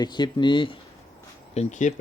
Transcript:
คลิปนี้ เป็นคลิป